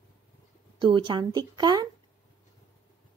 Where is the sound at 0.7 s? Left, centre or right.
Centre.